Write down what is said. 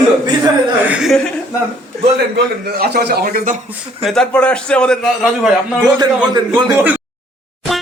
Golden golden, আচ্ছা আচ্ছা, আমার কাছে দাও। তারপরে আসছে আমাদের রাজু ভাই, আপনার golden golden golden.